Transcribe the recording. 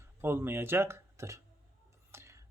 Olmayacaktır.